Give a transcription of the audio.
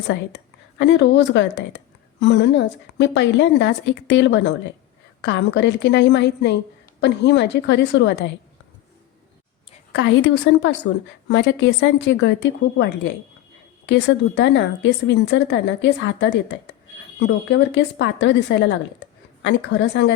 आहेत आणि रोज गळत आहेत. म्हणूनच मी पहिल्यांदाच एक तेल बनवलं आहे. काम करेल की नाही माहीत नाही, पण ही माझी खरी सुरुवात आहे. काही दिवसांपासून माझ्या केसांची गळती खूप वाढली आहे. केस धुताना, केस विंचरताना केस हातात येत आहेत. डोक्यावर केस पातळ दिसायला लागलेत आणि खरं सांगायचं.